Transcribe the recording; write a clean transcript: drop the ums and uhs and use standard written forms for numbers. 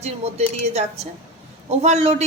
মধ্যে দিয়ে যাচ্ছে। ওভারলোডিং।